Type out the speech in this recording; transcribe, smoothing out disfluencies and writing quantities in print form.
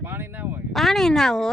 પાણી ના હોય. પાણી ના હોય.